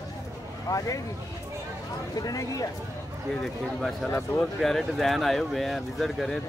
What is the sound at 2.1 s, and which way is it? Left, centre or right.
Speech, left.